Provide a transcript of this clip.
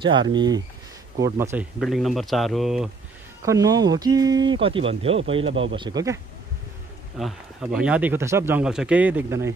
चाहिँ आर्मी कोर्टमा चाहिँ बिल्डिङ नम्बर 4 हो, खै 9 हो कि कति भन्थ्यो हौ पहिला बाउ बसेको क्या। अब यहाँदेखि त सब जङ्गल छ, केही देख्दैन।